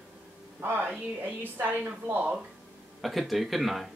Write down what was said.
Oh, are you starting a vlog? I could do, couldn't I?